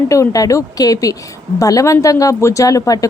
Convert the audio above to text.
అంటూ ఉంటాడు కేపీ. బలవంతంగా భుజాలు పట్టు.